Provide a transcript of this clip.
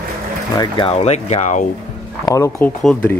Legal, legal. Olha o cocodrilo.